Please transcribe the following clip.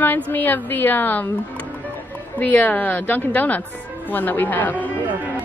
Reminds me of the Dunkin' Donuts one that we have. Yeah.